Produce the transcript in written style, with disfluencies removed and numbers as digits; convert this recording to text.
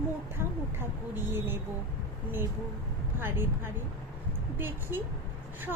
মুঠা মুঠা কুড়িয়ে নেব, নেব ভারে ভারে। দেখি।